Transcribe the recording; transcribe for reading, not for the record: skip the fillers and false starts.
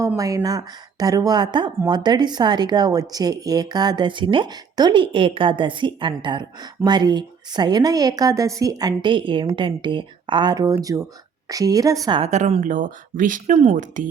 ప్రారంభమైన తరువాత మొదటిసారిగా వచ్చే ఏకాదశినే తొలి ఏకాదశి అంటారు. మరి శయన ఏకాదశి అంటే ఏమిటంటే, ఆ రోజు క్షీరసాగరంలో విష్ణుమూర్తి.